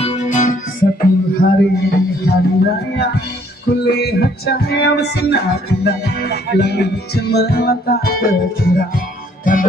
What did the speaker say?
Satu hari di hari raya, kulihat cahaya bersinar indah, langit cemerlang tak terkira.